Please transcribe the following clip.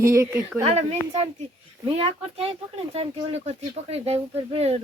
એક એક. કાલે મેન શાંતિ, મેં આ કોરથી અહીં પકડીને શાંતિ ઓલી કોરથી પકડી જાય ઉપર.